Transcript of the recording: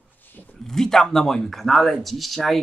Witam na moim kanale. Dzisiaj